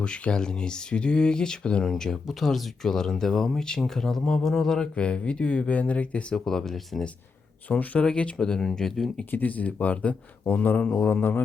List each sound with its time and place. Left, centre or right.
0.0 s speech: centre
4.9 s speech: left
6.3 s speech: centre
9.3 s speech: left
11.2 s speech: left